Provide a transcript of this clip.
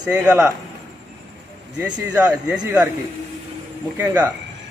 చేయగల జేసీ గారికి ముఖ్యంగా.